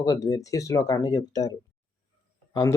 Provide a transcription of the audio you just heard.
ఒక ద్వ్యర్థి శ్లోకాన్ని చెబుతారు.